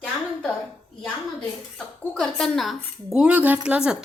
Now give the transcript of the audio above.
त्यानंतर यामध्ये तक्कू करताना गूळ घातला जातो.